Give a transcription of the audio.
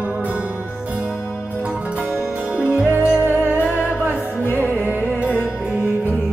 Мне во сне.